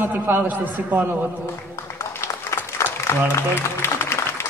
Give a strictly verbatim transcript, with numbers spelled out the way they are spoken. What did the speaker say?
Ti hvala što si ponovo tu. Hvala tebi.